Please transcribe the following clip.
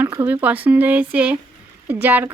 খুবই পছন্দ হয়েছে, যার।